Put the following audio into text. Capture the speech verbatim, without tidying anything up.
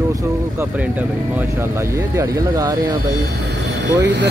दो सौ का प्रिंट है भाई माशाल्लाह। ये दिहाड़ियाँ लगा रहे हैं भाई, कोई इधर।